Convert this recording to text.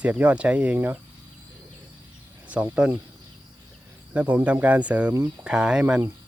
สียบยอดใช้เองเนาะ สองต้น แล้วผมทำการเสริมขาให้มัน